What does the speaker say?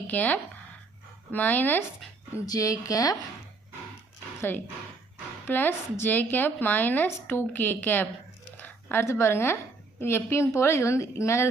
Cap minus j cap, sorry, plus j cap minus 2 k cap. அடுத்து பாருங்கள், இது எப்பயும் போல் இது வந்து மேலே.